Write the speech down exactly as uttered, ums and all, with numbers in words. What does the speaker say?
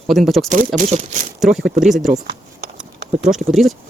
Один бачок спалить, аби щоб трохи хоч подрізати дров. Хоч трошки подрізати.